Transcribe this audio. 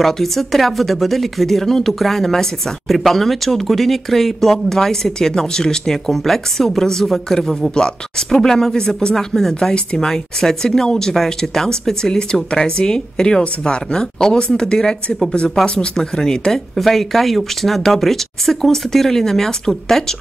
Добротица трябва да бъде ликвидирано до края на месеца. Припомняме, че от години край блок 21 в жилищния комплекс се образува кърваво блато. С проблема ви запознахме на 20 май. След сигнал от живеещи там специалисти от РЗИ, РИОС Варна, Областната дирекция по безопасност на храните, ВИК и община Добрич са констатирали на място теч.